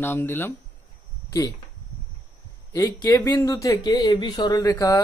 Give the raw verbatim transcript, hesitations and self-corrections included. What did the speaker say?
নাম দিলাম কে। এই কে বিন্দু থেকে এবি সরলরেখা।